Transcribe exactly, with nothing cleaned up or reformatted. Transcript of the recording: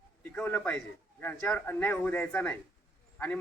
टिकवलं पाहिजे, यांच्यावर अन्याय होऊ द्यायचा नाही. आणि.